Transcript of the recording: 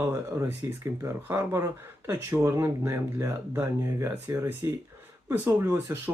Російським Перл-Харбором та чорним днем для дальньої авіації Росії. Висловлювалося, що